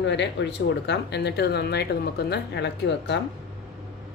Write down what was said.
വരെ ഒഴിച്ചു കൊടുക്കാം. എന്നിട്ട് നന്നായിട്ട് നമുക്കൊന്ന് ഇളക്കി വെക്കാം.